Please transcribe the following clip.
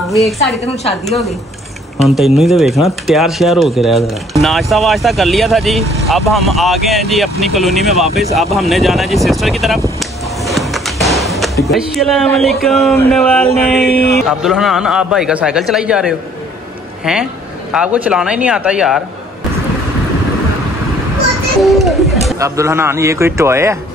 ਵੇਖ, ਸਾਡੀ ਤੇ ਹੁਣ शादी हो गई। हम तेनू ही तो वेखना, तैयार श्यार होके रहा जरा। नाश्ता वाश्ता कर लिया था जी, अब हम आ गए हैं जी अपनी कॉलोनी में वापस। अब हमने जाना है जी सिस्टर की तरफ। अस्सलाम वालेकुम नवाल नहीं। अब्दुल हनान, आप भाई का साइकिल चलाई जा रहे हो हैं? आपको चलाना ही नहीं आता यार। अब्दुल हनान, ये कोई टॉय है?